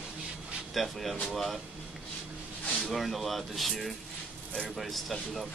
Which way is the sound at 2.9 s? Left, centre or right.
Centre.